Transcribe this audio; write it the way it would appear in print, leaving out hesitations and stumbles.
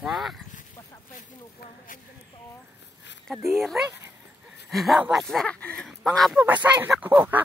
Basa pa yung kinukuha mo. Ay, ganito oh. Kadiri. Basa. Mga po, basa yung nakuha.